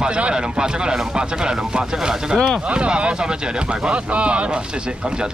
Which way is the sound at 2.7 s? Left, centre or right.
Right.